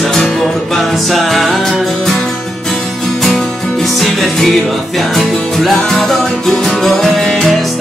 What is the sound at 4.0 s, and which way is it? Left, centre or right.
Music, centre.